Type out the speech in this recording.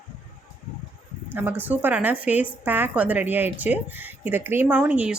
நமக்கு சூப்பரான face pack வந்து ரெடி ஆயிடுச்சு. இதை க்ரீமாகவும் நீங்கள் யூஸ்.